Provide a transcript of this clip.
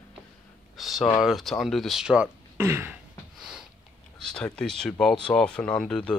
So to undo the strut, just take these two bolts off and undo the